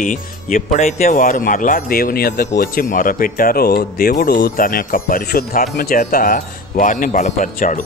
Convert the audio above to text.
ఎప్పుడైతే వారు మరలా దేవుని యొద్దకు వచ్చి మొర్రపెట్టారో దేవుడు తన యొక్క పరిశుద్ధాత్మ చేత వారిని బలపరిచాడు.